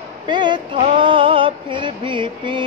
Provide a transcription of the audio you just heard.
पे था फिर भी।